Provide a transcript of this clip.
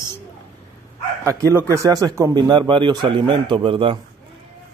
Aquí lo que se hace es combinar varios alimentos, ¿verdad?